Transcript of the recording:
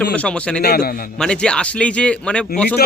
কোনো সমস্যা নেই, তাই তো? না, না, না। মানে যে আসলেই যে মানে পছন্দ।